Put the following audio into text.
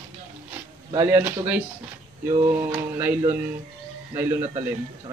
Bali ano to guys, yung nylon na talim.